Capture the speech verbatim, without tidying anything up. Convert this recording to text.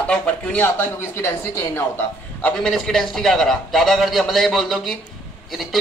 आता ऊपर। क्यों नहीं आता? क्योंकि इसकी डेंसिटी चेंज ना होता। अभी मैंने इसकी डेंसिटी क्या करा, ज़्यादा कर दिया। मतलब ये बोल दो कि ऋतिक।